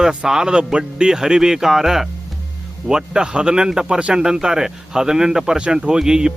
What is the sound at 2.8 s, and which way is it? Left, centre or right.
Speech, right.